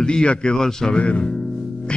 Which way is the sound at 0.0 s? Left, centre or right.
Centre.